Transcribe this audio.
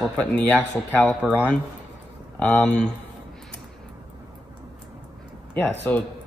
We're putting the actual caliper on. Yeah, so